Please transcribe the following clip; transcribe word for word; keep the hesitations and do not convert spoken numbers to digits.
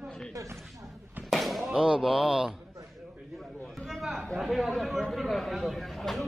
No ball.